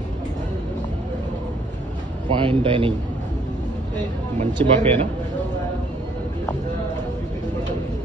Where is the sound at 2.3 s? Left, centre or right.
Right.